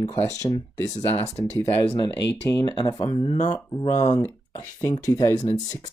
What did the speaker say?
Question. This is asked in 2018, and if I'm not wrong, I think 2016.